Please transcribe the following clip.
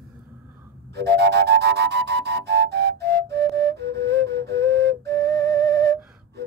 (no speech)